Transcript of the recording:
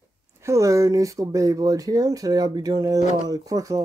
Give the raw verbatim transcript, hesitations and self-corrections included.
Hello, New School Beyblade here, and today I'll be doing a uh, quick little